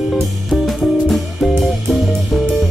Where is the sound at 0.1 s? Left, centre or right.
Centre.